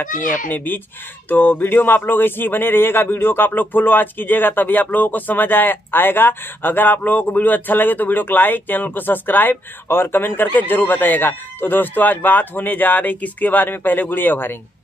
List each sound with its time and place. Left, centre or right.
0.0 s speech: left